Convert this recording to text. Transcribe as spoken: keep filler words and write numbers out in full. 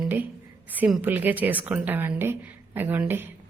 సింపుల్గా చేసుకుంటామండి. అగోండి.